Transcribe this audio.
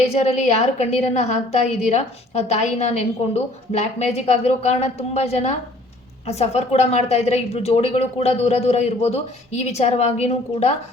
ಬೇಜಾರಲ್ಲಿ ಯಾರು ಕಣ್ಣೀರನ್ನು ಹಾಕ್ತಾ ಇದ್ದೀರಾ ಆ ತಾಯಿನ ನೆನ್ಕೊಂಡು, ಬ್ಲ್ಯಾಕ್ ಮ್ಯಾಜಿಕ್ ಆಗಿರೋ ಕಾರಣ ತುಂಬ ಜನ ಸಫರ್ ಕೂಡ ಮಾಡ್ತಾ ಇದ್ದಾರೆ. ಇಬ್ಬರು ಜೋಡಿಗಳು ಕೂಡ ದೂರ ದೂರ ಇರ್ಬೋದು. ಈ ವಿಚಾರವಾಗಿಯೂ ಕೂಡ.